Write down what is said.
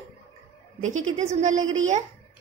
देखिए कितनी सुंदर लग रही है।